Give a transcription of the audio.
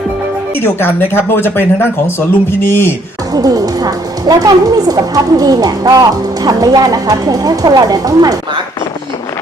ที่เดียวกันนะครับไม่ว่าจะเป็นทางด้านของสวนลุมพินี ที่ดีค่ะ และการที่มีสุขภาพที่ดีเนี่ยก็ทำไม่ยากนะคะ เพียงแค่คนเราเนี่ยต้องหมั่น มาร์คดีๆอย่างนี้